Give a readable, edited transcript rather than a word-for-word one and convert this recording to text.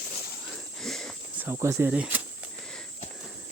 सावकाश आहे रे.